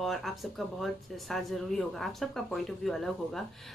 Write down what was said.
और आप सबका बहुत साथ ज़रूरी होगा। आप सबका point of view अलग होगा।